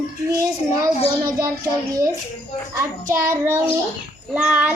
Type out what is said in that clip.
25/9/2024. आजचा रंग लाल.